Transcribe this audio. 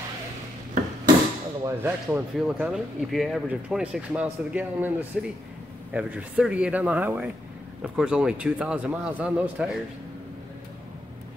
Otherwise, excellent fuel economy. EPA average of 26 miles to the gallon in the city, average of 38 on the highway. And of course, only 2,000 miles on those tires.